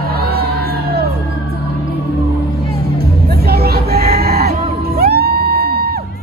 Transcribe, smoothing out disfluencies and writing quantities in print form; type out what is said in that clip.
Let's go, Robin!